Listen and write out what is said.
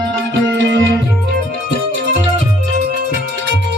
(no speech)